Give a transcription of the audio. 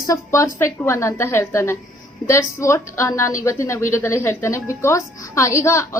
A perfect one ಅಂತ ಹೇಳ್ತಾನೆ. That's what ನಾನು ಇವತ್ತಿನ ವಿಡಿಯೋದಲ್ಲಿ ಹೇಳ್ತೇನೆ. Because ಈಗ.